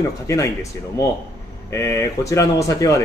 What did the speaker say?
の書けないんですけども、こちらのお酒は。